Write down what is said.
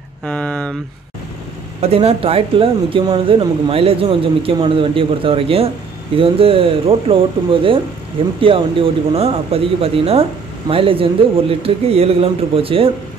பார்த்தீங்கன்னா டிராக்டரில் முக்கியமானது நமக்கு மைலேஜும் கொஞ்சம் முக்கியமானது வண்டியை பொறுத்த வரைக்கும். இது வந்து ரோட்டில் ஓட்டும்போது எம்டியாக வண்டி ஓட்டி போனோம். அப்போதைக்கு பார்த்தீங்கன்னா மைலேஜ் வந்து ஒரு லிட்டருக்கு 7 கிலோமீட்டர் போச்சு.